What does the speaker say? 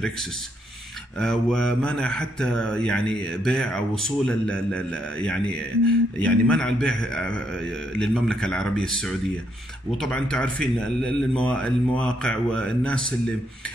ريكسس، ومنع حتى يعني بيع أو وصول يعني منع البيع للمملكة العربية السعودية. وطبعا أنتم عارفين المواقع والناس اللي.